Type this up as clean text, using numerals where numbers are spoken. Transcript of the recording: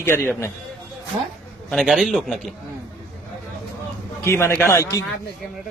গাড়ির আপনি? হ্যাঁ। মানে গাড়ির লোক নাকি? কি মানে গাড়ি কি? আপনি ক্যামেরাটা।